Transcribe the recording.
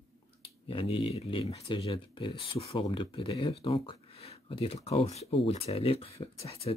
يعني اللي محتاج هاد sous forme de PDF، donc غادي تلقاوه في أول تعليق تحت.